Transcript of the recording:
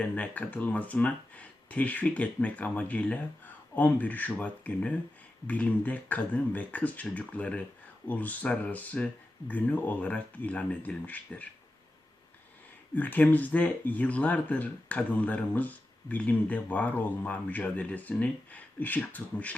Katılmasına teşvik etmek amacıyla 11 Şubat günü Bilimde Kadın ve Kız Çocukları Uluslararası Günü olarak ilan edilmiştir. Ülkemizde yıllardır kadınlarımız bilimde var olma mücadelesini ışık tutmuş.